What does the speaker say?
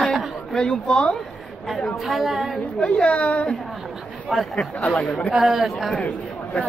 Where you from? I'm in Thailand. เอ้ยอะไรกันวะเนี่ย เออใช่.